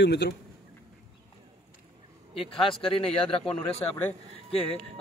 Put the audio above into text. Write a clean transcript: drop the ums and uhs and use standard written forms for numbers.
મિત્રો, એ ખાસ કરીને યાદ રાખવાનું રહેશે આપણે કે.